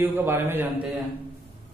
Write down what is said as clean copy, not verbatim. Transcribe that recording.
के बारे में जानते हैं।